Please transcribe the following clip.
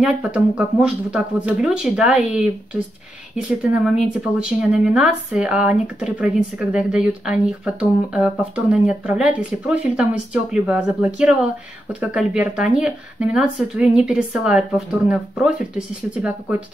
Потому как может вот так вот заглючить, да, и то есть если ты на моменте получения номинации, а некоторые провинции, когда их дают, они их потом повторно не отправляют, если профиль там истек, либо заблокировал, вот как Альберта, они номинацию твою не пересылают повторно в профиль, то есть если у тебя какой-то